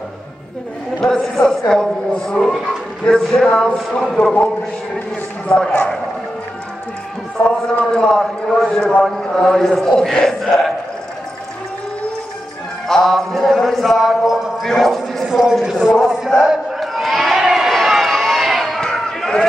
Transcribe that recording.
Dle císařského přínosu je ženám vstup do kolbišť rytířský zakázán. Stala se nám milá chvíle, že paní Anna je v obězde. A my zákon vyhostit si kolbiště. Souhlasíte?